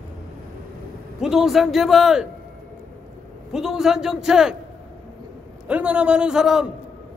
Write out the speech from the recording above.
부동산 개발, 부동산 정책, 얼마나 많은 사람.